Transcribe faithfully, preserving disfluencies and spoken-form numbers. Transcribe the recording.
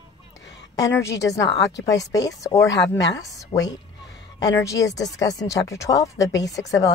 Energy does not occupy space or have mass, weight. Energy is discussed in Chapter twelve, The Basics of